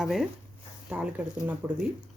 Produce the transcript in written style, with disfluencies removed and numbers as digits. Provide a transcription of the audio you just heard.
అవే తాళి కడుతున్నప్పుడువి.